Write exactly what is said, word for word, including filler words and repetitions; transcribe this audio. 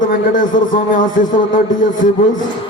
వెంకటేశ్వర స్వామి ఆశీస్సులతో DSC bulls.